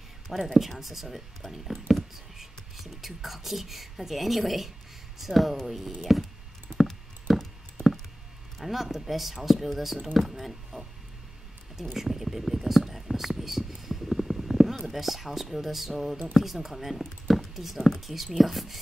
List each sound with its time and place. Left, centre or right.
0.4 s speech: centre
6.9 s a sound: centre
8.5 s speech: centre
11.9 s whispering: centre
14.9 s speech: centre